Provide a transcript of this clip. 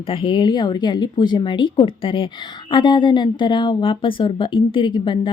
ಅಂತ ಹೇಳಿ ಅವ್ರಿಗೆ ಅಲ್ಲಿ ಪೂಜೆ ಮಾಡಿ ಕೊಡ್ತಾರೆ. ಅದಾದ ನಂತರ ವಾಪಸ್ ಅವ್ರು ಹಿಂತಿರುಗಿ ಬಂದ.